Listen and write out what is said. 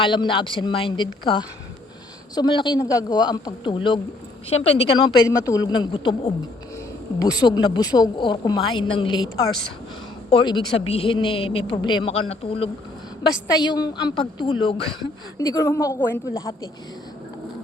Alam na absent-minded ka. So malaki nagagawa ang pagtulog. Siyempre, hindi ka naman pwede matulog ng gutom o busog na busog or kumain ng late hours or ibig sabihin eh, may problema ka natulog. Basta yung ang pagtulog, hindi ko naman makukwento lahat eh.